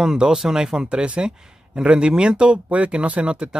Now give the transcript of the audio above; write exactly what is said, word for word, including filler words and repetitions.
doce, un iPhone trece. En rendimiento puede que no se note tanto.